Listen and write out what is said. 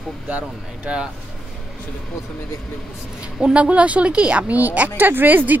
খুব দারুণ। এটা আসলে প্রথমে দেখলে বুঝতে ওড়নাগুলো আসলে কি আমি একটা ড্রেস।